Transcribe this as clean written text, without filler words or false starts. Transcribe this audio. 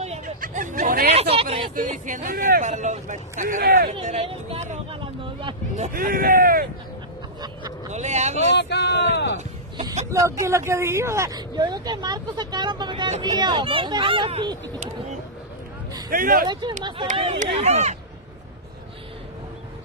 Por eso, pero yo estoy diciendo que para los sacar la cartera el carro, ojalá no. No le hables. Lo que digo, yo digo que Marcos sacaron para meter el mío. Vamos a dejarlo así. No le eches más todavía.